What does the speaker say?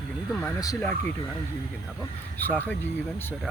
ഇത് മനസ്സിലാക്കിയിട്ട് വേണം ജീവിക്കുന്നത്. അപ്പം സഹജീവൻ.